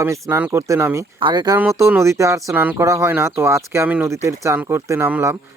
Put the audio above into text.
আমি স্নান করতে নামি। আগেকার মতো নদীতে আর স্নান করা হয় না, তো আজকে আমি নদীতে স্নান করতে নামলাম।